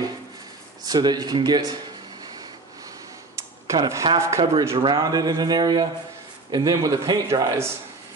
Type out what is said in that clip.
So that you can get kind of half coverage around it in an area, and then when the paint dries,